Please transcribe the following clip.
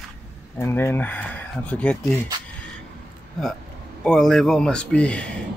And then don't forget the oil level must be